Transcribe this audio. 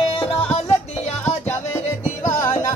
अलदिया जावे रे दीवाना।